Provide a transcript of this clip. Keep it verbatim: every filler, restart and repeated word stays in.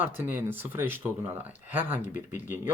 Artı n'nin sıfıra eşit olduğuna dair herhangi bir bilgin yok.